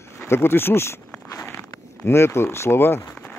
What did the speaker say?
Так вот, Иисус на это слова.